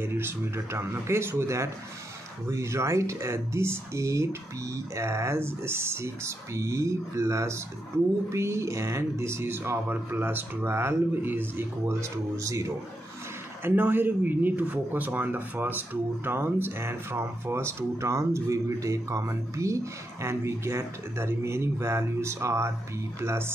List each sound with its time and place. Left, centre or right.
0.0 s speech: right
12.0 s speech: right
13.7 s speech: right